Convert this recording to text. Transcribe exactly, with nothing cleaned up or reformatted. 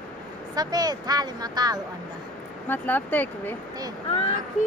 सफेद थाली में कालो अंडा। मतलब तेक वे। आखी।